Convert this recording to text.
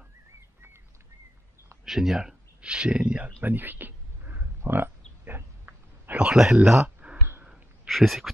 Génial, génial, magnifique. Voilà. Alors là, je laisse écouter.